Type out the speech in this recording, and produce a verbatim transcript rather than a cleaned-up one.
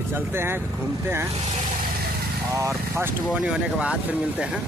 चलते हैं, घूमते हैं और फर्स्ट बोनी होने के बाद फिर मिलते हैं।